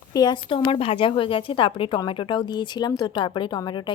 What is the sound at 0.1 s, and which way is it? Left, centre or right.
A woman's voice, centre.